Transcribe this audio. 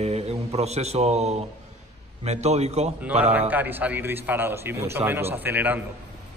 Un proceso metódico. No arrancar y salir disparados, y mucho menos acelerando.